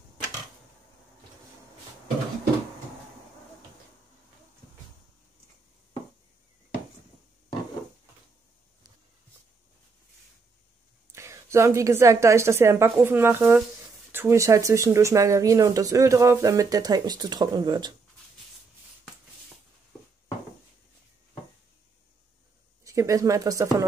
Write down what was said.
So, und wie gesagt, da ich das ja im Backofen mache, tue ich halt zwischendurch Margarine und das Öl drauf, damit der Teig nicht zu trocken wird. Ich gebe erstmal etwas davon